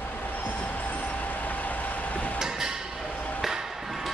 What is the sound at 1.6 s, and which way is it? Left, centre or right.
Vehicle, left.